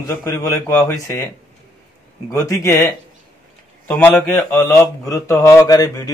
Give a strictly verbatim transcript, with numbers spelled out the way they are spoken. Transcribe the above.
সংযোগ কৰিবলৈ কোৱা হৈছে। গতিকে তোমালোকে অলপ গুৰুত্ব সহকাৰে ভিডিঅ'।